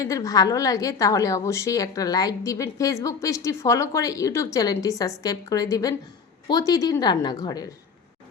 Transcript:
ভালো লাগে তাহলে অবশ্যই একটা লাইক দিবেন, ফেসবুক পেজটি ফলো করে ইউটিউব চ্যানেলটি সাবস্ক্রাইব করে দিবেন প্রতিদিন রান্নাঘরের।